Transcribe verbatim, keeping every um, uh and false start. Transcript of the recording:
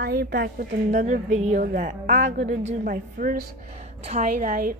I am back with another video that I'm gonna do my first tie-dye.